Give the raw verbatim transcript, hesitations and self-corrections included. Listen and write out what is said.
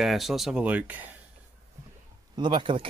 Yeah, so let's have a look. At the back of the